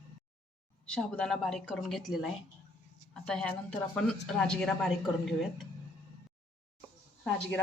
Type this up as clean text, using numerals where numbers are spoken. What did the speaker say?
साबुदाणा बारीक करून घेतलेला आहे. आता ह्यानंतर आपण राजगिरा बारीक करून घेऊयात. राजगिरा.